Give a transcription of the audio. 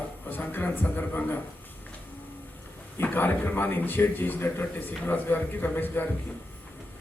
సంక్రాంతి సందర్భంగా ఈ కార్యక్రమాన్ని ఇనిషియేట్ చేసినటువంటి శ్రీనివాస్ గారికి, రమేష్ గారికి.